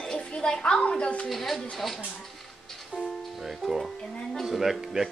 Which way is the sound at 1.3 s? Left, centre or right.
Centre.